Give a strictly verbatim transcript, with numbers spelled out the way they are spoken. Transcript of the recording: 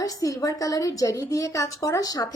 Silver কালারের জারি দিয়ে কাজ করা, সাথে।